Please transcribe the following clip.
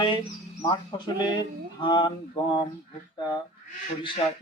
মাঠ ফসলে ধান, গম, ভুট্টা, সরিষা।